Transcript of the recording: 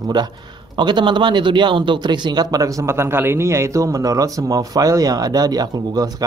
Mudah. Oke teman-teman, itu dia untuk trik singkat pada kesempatan kali ini, yaitu mendownload semua file yang ada di akun Google.